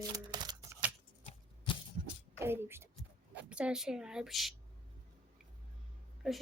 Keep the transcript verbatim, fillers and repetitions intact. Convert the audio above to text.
Ne bileyim işte. Güzel şey vermiş.